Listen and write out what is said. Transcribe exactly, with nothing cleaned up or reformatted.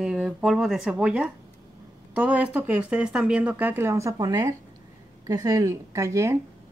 Polvo de cebolla. Todo esto que ustedes están viendo acá que le vamos a poner, que es el cayenne.